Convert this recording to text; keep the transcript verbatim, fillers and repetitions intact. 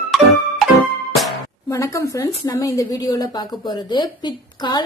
வணக்கம் ஃப்ரெண்ட்ஸ், நம்ம இந்த வீடியோல பார்க்க போறது பித் கால்.